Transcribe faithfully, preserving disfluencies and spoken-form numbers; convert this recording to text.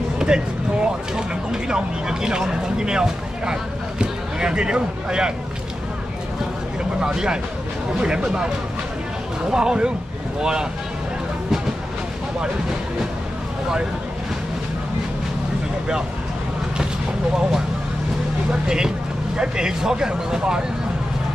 这哦，一两公斤哦，二十斤哦，两公斤的哦，哎，两个斤了，哎呀，两百毛你爱，两百两百毛，五百块了，五啦，五百了，五百了，你要不要？五百块啊！你个白，你个白草嘅係五百。